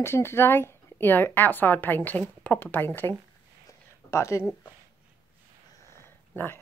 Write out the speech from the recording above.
Painting today, you know, outside painting, proper painting, but I didn't. No.